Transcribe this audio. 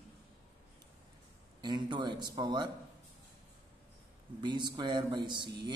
Into x power b square by ca.